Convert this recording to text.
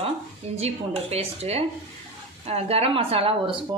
இஞ்சி பூண்டு paste, garam masala 1 spoon.